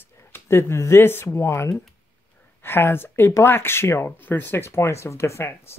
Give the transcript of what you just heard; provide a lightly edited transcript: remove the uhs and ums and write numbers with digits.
that this one has a black shield for 6 points of defense.